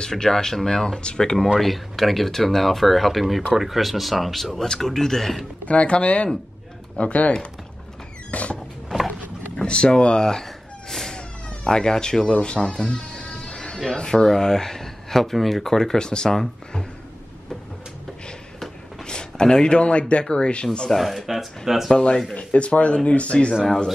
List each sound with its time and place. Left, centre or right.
0.0 s speech: centre
1.6 s speech: centre
5.7 s speech: left
7.0 s speech: left
8.3 s a sound: left
9.6 s speech: left
10.9 s cat: centre
11.1 s cat: left
13.8 s speech: left
16.0 s speech: left
19.0 s speech: left
20.9 s speech: centre
22.5 s speech: left